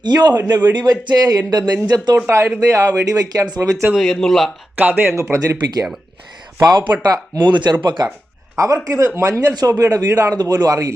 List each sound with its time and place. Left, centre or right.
0.0 s a man's voice: right
0.5 s speech: right
2.1 s speech: right
2.7 s speech: right
3.1 s speech: right
3.6 s speech: right
3.9 s speech: centre
4.8 s speech: right
5.1 s speech: right
6.6 s speech: right
7.1 s speech: right
8.5 s speech: right